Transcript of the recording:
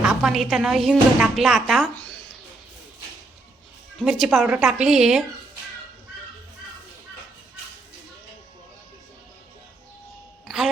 आपण इथं ना हिंग टाकला, आता मिरची पावडर टाकली आहे.